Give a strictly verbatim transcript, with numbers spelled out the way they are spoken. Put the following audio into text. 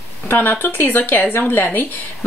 Pendant toutes les occasions de l'année.